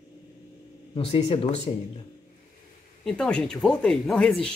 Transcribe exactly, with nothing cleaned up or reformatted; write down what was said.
Não sei se é doce ainda. Então, gente, voltei. Não resisti.